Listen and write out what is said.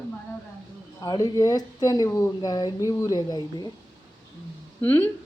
అడుగేస్తే నువ్వు ఇంకా మీ ఊరేగా ఇది.